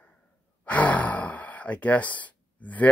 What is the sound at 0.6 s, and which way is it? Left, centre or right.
Speech, centre.